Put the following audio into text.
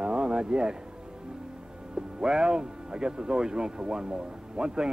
No, not yet. Well, I guess there's always room for one more. One thing.